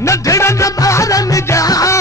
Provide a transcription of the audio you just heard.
ننڍڙن ٻارن جا.